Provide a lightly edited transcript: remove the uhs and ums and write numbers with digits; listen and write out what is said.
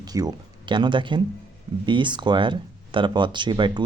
Cube. কেন দেখেন, B square তার পাওয়ার 3/2।